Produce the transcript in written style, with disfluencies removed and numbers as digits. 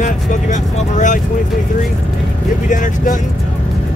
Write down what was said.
Smoky Mountain Swamper Rally 2023. You'll be down there stunting.